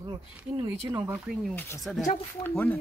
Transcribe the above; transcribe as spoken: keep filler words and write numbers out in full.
Anyway, chinomba kwenyu. Ndichakufonera.